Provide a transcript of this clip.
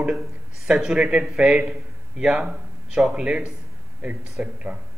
Saturated fat या chocolates etcetera.